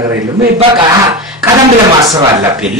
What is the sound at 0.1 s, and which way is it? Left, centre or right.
A man's voice, centre.